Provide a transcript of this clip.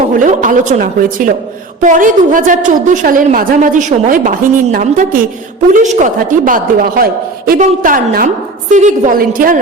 মহলেও আলোচনা হয়েছিল। পরে 2014 সালের মাঝামাঝি সময় বাহিনীর নাম থেকে পুলিশ কথাটি বাদ দেওয়া হয় এবং তার নাম সিভিক ভলেন্টিয়ার।